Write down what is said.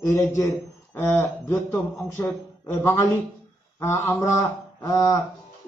এই রাজ্যের বৃহত্তম অংশের বাঙালি। আমরা।